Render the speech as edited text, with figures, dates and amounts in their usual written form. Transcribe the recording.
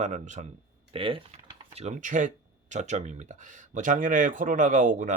원 선대 지금 최저점입니다. 뭐 작년에 코로나가 오고.